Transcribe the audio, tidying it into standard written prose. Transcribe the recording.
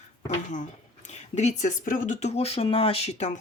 Ага. Дивіться, з приводу того, що наші там.